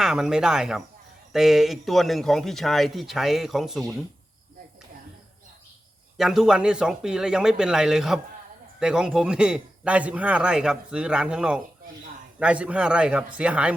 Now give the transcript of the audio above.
มันไม่ได้ครับ แต่อีกตัวหนึ่งของพี่ชายที่ใช้ของศูนย์ ยันทุกวันนี้2 ปีแล้วยังไม่เป็นไรเลยครับ แต่ของผมนี่ได้15ไร่ครับ ซื้อร้านข้างนอก ได้15ไร่ครับ เสียหาย